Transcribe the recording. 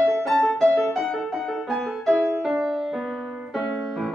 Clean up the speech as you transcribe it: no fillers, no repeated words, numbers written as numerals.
(no speech)